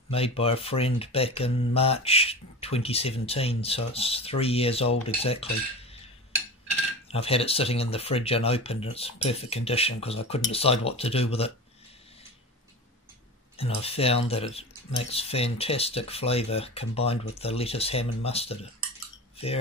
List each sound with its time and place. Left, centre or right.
0.1 s speech: centre
7.1 s speech: centre
13.6 s speech: centre